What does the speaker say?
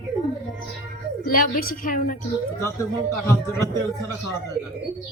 লেও বেশি খায়ও না কিন্তু। যাতে ফল কাঁঠাল, যেটা তেল ছাড়া খাওয়া যায় না।